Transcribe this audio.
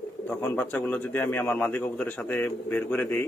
তখন বাচ্চাগুলো যদি আমি আমার মাদি কবুতরের সাথে বের করে দিই।